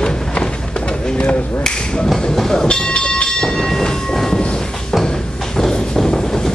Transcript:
Yeah, that's right.